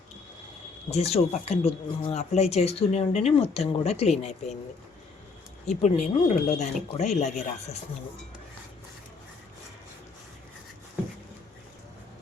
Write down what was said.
Just ఓ పక్కన apply చేస్తూనే ఉంటేనే మొత్తం కూడా క్లీన్ అయిపోయింది. ఇప్పుడు నేను రెండో దానికి కూడా ఇలాగే రాసేస్తున్నాను.